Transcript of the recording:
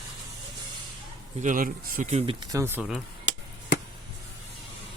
Vidalar sökümü bittikten sonra.